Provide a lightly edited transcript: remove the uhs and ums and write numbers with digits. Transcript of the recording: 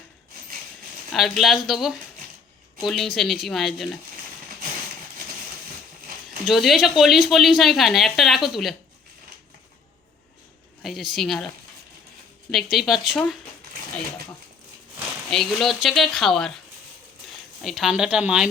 আর glass দেবো। Cold drinks এনেছি মায়ের জন্য, যদিও এসব cold drinks fold drinks আমি খাই না। একটা রাখো তুলে। এই যে সিঙ্গারা দেখতেই পাচ্ছ, এই দেখো, এইগুলো হচ্ছে কি খাওয়ার। এই ঠান্ডাটা মায়ের।